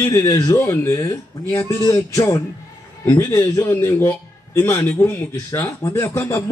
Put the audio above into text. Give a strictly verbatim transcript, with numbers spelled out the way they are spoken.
Umbwirire John. Mniambilie John. Umbwirire John ngo Imana iguhe umugisha. Mwambie kwamba.